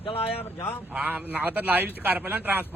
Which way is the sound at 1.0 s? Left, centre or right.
Right.